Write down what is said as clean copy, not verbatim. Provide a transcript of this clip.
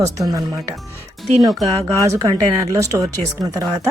వస్తుందన్నమాట. దీన్ని ఒక గాజు కంటైనర్లో స్టోర్ చేసుకున్న తర్వాత.